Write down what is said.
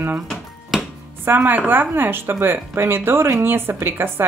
Самое главное, чтобы помидоры не соприкасались.